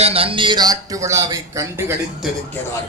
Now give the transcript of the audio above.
நன்னீராட்டு விழாவை கண்டு களித்திருக்கிறார்.